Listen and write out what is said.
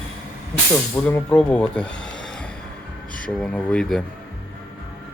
Ну що ж, будемо пробувати, що воно вийде.